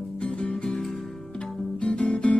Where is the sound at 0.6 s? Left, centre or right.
Left.